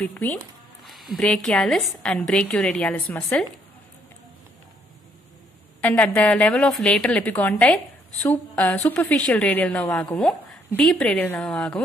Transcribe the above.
Between brachialis and brachioradialis muscle, and at the level of lateral epicondyle superficial radial nerve ஆகவும் deep radial nerve ஆகவும்.